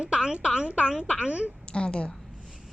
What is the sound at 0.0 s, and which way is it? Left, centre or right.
Speech, right.